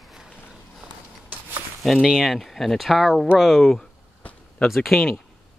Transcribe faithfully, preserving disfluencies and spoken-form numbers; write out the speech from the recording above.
And then an entire row of zucchini.